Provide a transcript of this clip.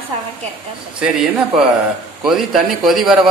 சமைக்கிறதுக்கு. சரி, என்ன இப்போ கொதி தண்ணி கொதி வர.